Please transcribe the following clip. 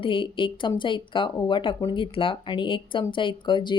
1 चमचा इतका ओवा टाकून घेतला आणि 1 चमचा इतकं जिरं.